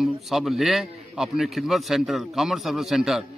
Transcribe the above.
सब लें अपने खिदमत centre, common service centre.